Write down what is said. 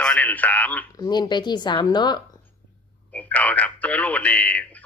ตัวเน้น 3 เน้นไปที่ 3 เนาะ เก่าครับ ตัวรูดนี่